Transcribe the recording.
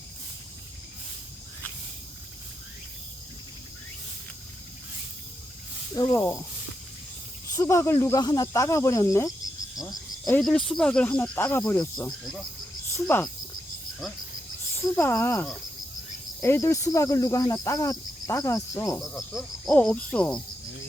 여보, 수박을 누가 하나 따가 버렸네? 어? 애들 수박을 하나 따가 버렸어. 뭐가? 수박. 어? 수박. 어. 애들 수박을 누가 하나 따갔어. 나갔어? 어, 없어.